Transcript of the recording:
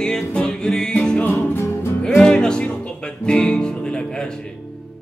El grillo que nació en un conventillo de la calle.